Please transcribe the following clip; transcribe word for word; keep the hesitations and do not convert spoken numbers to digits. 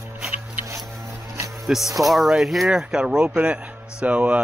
This spar right here, got a rope in it, so uh,